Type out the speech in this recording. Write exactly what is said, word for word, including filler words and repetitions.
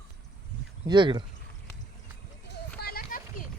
ये इकडं.